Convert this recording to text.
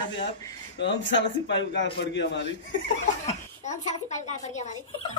आप तो हम सारा सिपाही का पड़ गई हमारी। हम सारा सिपाही का पड़ गई हमारी।